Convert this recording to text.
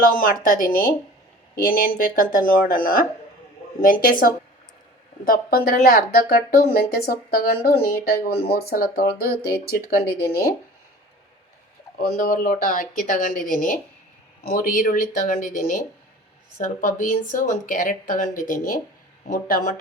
ಪಲಾವ್ ಮಾಡ್ತಾಯಿದ್ದೀನಿ. ಏನೇನು ಬೇಕಂತ ನೋಡೋಣ. ಮೆಂತ್ಯ ಸೊಪ್ಪು ದಪ್ಪಂದ್ರಲ್ಲೇ ಅರ್ಧ ಕಟ್ಟು ಮೆಂತ್ಯ ಸೊಪ್ಪು ತಗೊಂಡು ನೀಟಾಗಿ ಒಂದು 3 ಸಲ ತೊಳೆದು ಹೆಚ್ಚಿಟ್ಕೊಂಡಿದ್ದೀನಿ. 1.5 ಲೋಟ ಅಕ್ಕಿ ತಗೊಂಡಿದ್ದೀನಿ. 3 ಈರುಳ್ಳಿ ತಗೊಂಡಿದ್ದೀನಿ. ಸ್ವಲ್ಪ ಬೀನ್ಸು, ಒಂದು ಕ್ಯಾರೆಟ್ ತಗೊಂಡಿದ್ದೀನಿ. 3 ಟೊಮೊಟೊ.